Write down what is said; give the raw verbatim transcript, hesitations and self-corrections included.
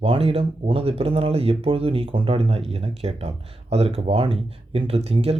வாணியிடம் உனது பிறந்தநாளை எப்பொழுது நீ கொண்டாடினாய் என கேட்டாள். அதற்கு வாணி, இன்று திங்கள்.